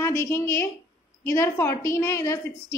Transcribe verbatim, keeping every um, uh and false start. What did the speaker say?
यहाँ देखेंगे इधर फोर्टीन है, इधर सिक्सटीन।